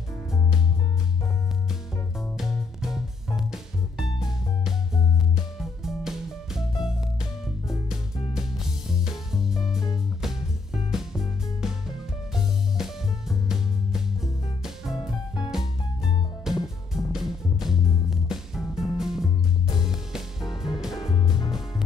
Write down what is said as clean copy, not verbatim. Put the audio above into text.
(no speech)